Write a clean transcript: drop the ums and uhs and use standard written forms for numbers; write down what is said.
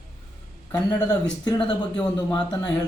ಕನ್ನಡದ ವಿಸ್ತೀರ್ಣದ ಬಗ್ಗೆ ಒಂದು ಮಾತನ್ನು.